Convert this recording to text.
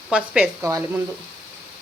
పసుపు వేసుకోవాలి ముందు.